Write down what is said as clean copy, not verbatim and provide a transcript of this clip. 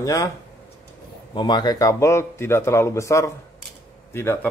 Memakai kabel tidak terlalu besar, tidak.